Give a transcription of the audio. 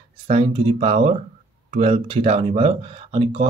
Sine to the power 12 theta हुने भयो। अनि।